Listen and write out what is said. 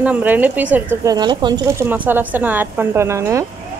நம்ம 2 பீஸ் எடுத்துக்கிறதுனால கொஞ்சம் கொஞ்சம் மசாலாஸ் தான் நான் ஆட் பண்ணுறேன் நான்.